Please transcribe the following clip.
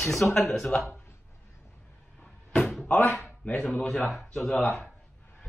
计算的是吧？好了，没什么东西了，就这了。